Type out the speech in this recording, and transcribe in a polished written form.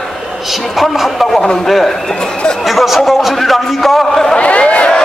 심판한다고 하는데 이거 속아웃을 일 아닙니까?